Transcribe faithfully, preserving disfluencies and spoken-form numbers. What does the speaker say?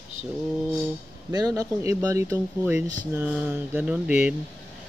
So, meron akong iba ditong coins na ganun din.